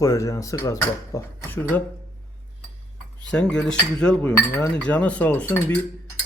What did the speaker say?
Koyacaksın, sık az, bak bak. Şurada sen gelişi güzel koyuyorsun. Yani canı sağ olsun bir.